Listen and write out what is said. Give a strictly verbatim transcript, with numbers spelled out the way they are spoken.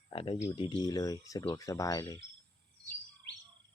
ได้อยู่ดีๆเลย สะดวกสบายเลย